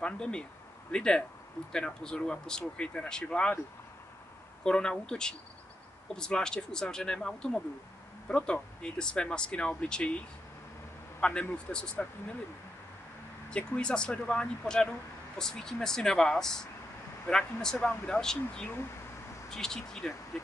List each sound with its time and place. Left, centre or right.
0.0 s speech: centre
4.6 s speech: centre
11.1 s speech: centre
13.5 s speech: centre